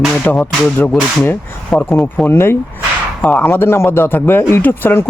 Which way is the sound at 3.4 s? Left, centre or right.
Left.